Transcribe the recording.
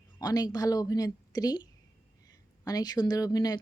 অনেক ভালো অভিনেত্রী, অনেক সুন্দর অভিনয়।